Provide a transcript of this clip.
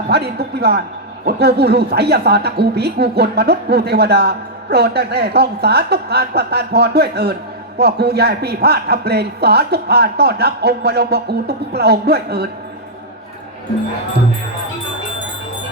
ฟ้าดินทุกวิมานคนกูผู้รู้ไสยศาสตร์ตะกูผีกูคนมนุษย์กูเทวดา โปรดได้แต่ต้องสาธุการประทานพรด้วยเถิดพ่อครูใหญ่ปีพาดทำเพลงสาธุการต้อนรับองค์บรมครูทุกพระองค์ด้วยเถิด